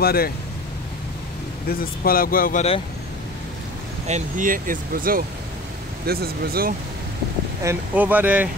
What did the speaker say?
Over there, this is Paraguay over there, and here is Brazil. This is Brazil, and over there.